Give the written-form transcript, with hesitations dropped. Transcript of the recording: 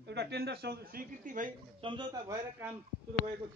एउटा टेन्डर स्वीकृति भई सम्झौता भएर काम सुरु भएको थियो।